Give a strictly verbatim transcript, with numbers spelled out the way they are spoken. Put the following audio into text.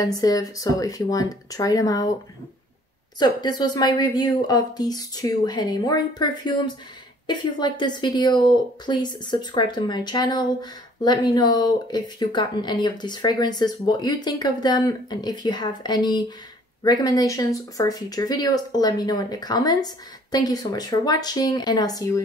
Expensive, so if you want, try them out. So this was my review of these two Hanae Mori perfumes. If you've liked this video, please subscribe to my channel. Let me know if you've gotten any of these fragrances, what you think of them, and if you have any recommendations for future videos, let me know in the comments. Thank you so much for watching, and I'll see you in